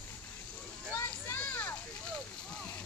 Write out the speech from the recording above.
What's up?